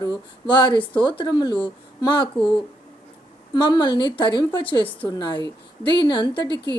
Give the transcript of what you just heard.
వారి స్తోత్రములు మమ్మల్ని తరింపచేస్తున్నాయి. దీని అంతటికీ.